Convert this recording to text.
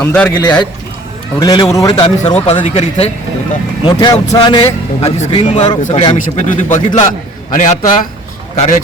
आमदार गेले आहेत. उरलेले उर्वरित आम्ही सर्व पदाधिकारी इथे मोठ्या उत्साहाने आधी स्क्रीनवर सगळे आम्ही शपथविधी बघितला आणि आता कार्य.